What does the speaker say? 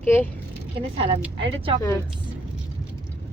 কে? এখানে সালামি আর এটা চকলেটস।